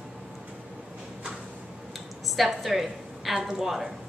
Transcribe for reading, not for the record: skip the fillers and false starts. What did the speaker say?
Step 3. Add the water.